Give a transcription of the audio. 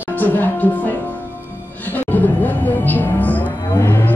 Active act of faith. And give it one more chance.